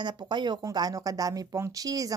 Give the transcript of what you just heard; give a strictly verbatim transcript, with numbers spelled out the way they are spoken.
Na po kayo kung gaano kadami pong cheese.